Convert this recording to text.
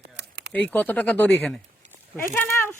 এই কত টাকা দড়ি এখানে? এখানে।